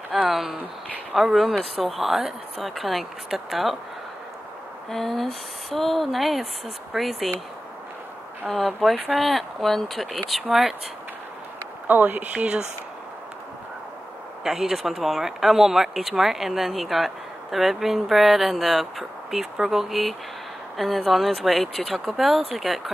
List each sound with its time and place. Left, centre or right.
0.3 s speech: centre
4.9 s speech: centre
8.5 s speech: centre
11.9 s speech: right
14.4 s speech: centre